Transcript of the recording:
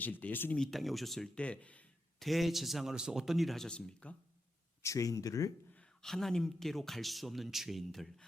때, 예수님이 이 땅에 오셨을 때 대제사장으로서 어떤 일을 하셨습니까? 죄인들을, 하나님께로 갈 수 없는 죄인들,